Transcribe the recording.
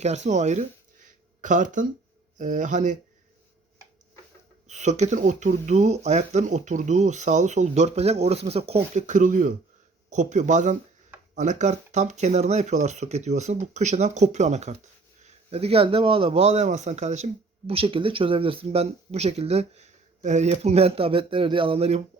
Çekersin, o ayrı. Kartın hani soketin oturduğu, ayakların oturduğu sağlı solu dört bacak, orası mesela komple kırılıyor. Kopuyor. Bazen anakart tam kenarına yapıyorlar soket yuvasını. Bu köşeden kopuyor anakart. Hadi gel de bağla. Bağlayamazsan kardeşim bu şekilde çözebilirsin. Ben bu şekilde yapılmayan tabletler öyle alanları yapıp.